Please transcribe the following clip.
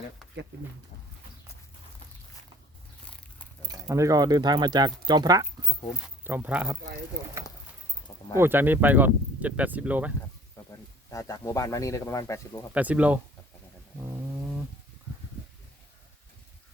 เก็บไปหนึ่ง อันนี้ก็เดินทางมาจากจอมพระ ครับผม จอมพระครับ ก็ประมาณ โอ้จากนี้ไปก็70-80โลไหม ครับประมาณถ้าจากหมู่บ้านมานี่เลยก็ประมาณ 80 โลครับ 80โล ครับประมาณนั้นครับ อืม